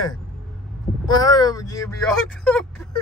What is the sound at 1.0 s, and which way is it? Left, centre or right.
Speech, centre.